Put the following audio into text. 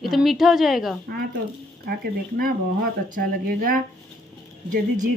ये तो मीठा हो जाएगा। हाँ, तो खा के देखना, बहुत अच्छा लगेगा। यदि जी।